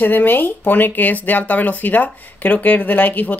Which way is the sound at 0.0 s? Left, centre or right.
Left.